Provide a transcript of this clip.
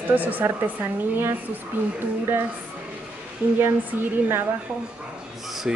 Sus artesanías, sus pinturas, Indian City, Navajo. Sí.